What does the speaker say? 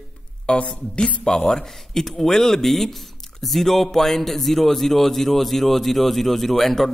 of this power, it will be 0.0000000 and dot.